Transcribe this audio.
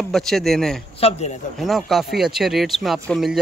बच्चे देने हैं, सब देना है, सब है ना, काफ़ी अच्छे रेट्स में आपको मिल।